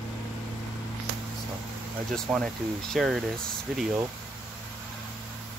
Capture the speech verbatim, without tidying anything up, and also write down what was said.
So I just wanted to share this video.